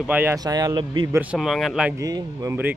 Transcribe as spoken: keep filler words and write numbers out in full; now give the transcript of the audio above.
Supaya saya lebih bersemangat lagi memberi.